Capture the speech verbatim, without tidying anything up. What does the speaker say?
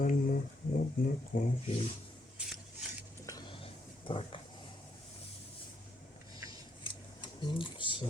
Однакові. Так. Ну, все.